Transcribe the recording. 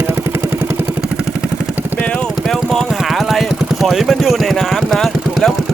เบลเบลมองหาอะไร หอยมันอยู่ในน้ำนะ แล้ว